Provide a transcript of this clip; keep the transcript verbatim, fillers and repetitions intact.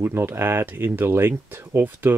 Would not add in the length of the